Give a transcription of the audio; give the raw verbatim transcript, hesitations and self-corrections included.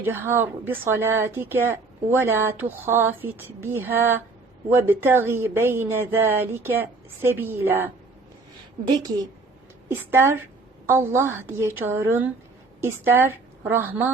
Echar bi salatike ve la tuhafit biha vebtagi beyne zâlike sebîlâ. De ki, ister Allah diye çağırın, ister Rahman.